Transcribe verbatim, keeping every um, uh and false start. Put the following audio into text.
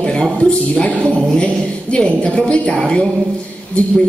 Opera abusiva, il comune diventa proprietario di quel